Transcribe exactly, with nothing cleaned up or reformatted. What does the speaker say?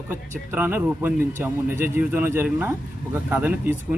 ఒక చిత్రాన్ని రూపొందించాము. నిజ జీవితంలో జరిగిన ఒక కథని తీసుకుని.